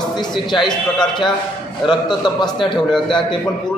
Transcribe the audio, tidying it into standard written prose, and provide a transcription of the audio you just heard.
35 ते 40 प्रकारच्या रक्त तपासण्या ठेवल्या होत्या, ते पण पूर्ण.